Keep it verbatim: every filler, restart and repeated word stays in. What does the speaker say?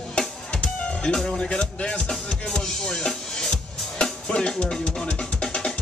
Anybody want to get up and dance? This is a good one for you. Put it where you want it.